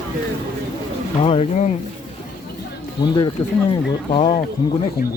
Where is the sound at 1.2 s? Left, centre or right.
Left.